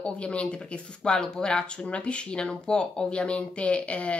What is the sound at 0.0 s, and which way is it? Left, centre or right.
Speech, centre.